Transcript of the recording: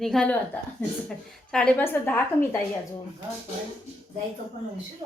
निघालो आता 5:30ला, 10 कमी ताई अजून. जायचं पण उशीर.